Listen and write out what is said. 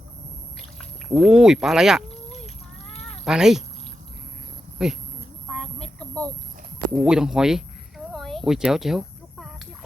อุ้ยปลาอะไรอะ ปลาอะไร ปลาเม็ดกระบอก อุ้ยต้องหอย น้องหอย อุ้ยแจ๋วแจ๋ว ลูกปลาพี่